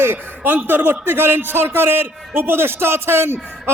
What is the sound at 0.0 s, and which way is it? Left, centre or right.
Speech, right.